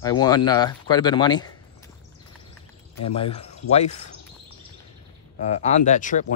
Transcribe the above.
I won quite a bit of money, and my wife on that trip